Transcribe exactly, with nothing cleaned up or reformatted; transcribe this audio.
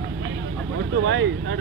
मोटू भाई।